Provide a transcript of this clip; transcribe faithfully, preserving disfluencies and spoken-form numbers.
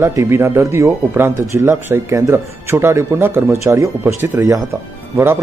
ટીબીના દર્દીઓ ઉપરાંત જિલ્લા ક્ષય કેન્દ્ર છોટાઉદેપુરના કર્મચારીઓ ઉપસ્થિત રહ્યા હતા. વડાપ્રધાન.